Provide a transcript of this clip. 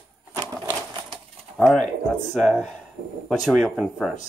All right, let's, what should we open first?